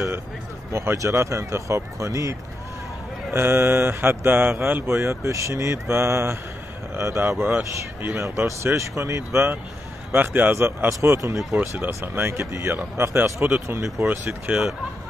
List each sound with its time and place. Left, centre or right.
0.7 s speech: right
3.3 s speech: right
4.8 s speech: right
8.2 s speech: right
10.1 s speech: right
10.5 s speech: right
14.5 s speech: centre